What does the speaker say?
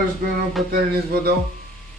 Rozgrzaną patelnię z wodą.